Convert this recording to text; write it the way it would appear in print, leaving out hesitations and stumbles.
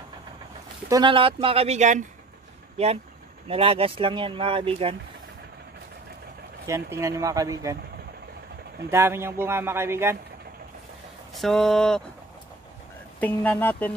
Ito na lahat mga kaibigan. Yan, nalagas lang yan mga kaibigan. Yan, tingnan nyo mga kaibigan. Ang dami niyang bunga mga kaibigan. So, tingnan natin.